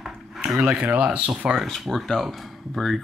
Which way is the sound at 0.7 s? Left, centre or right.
Right.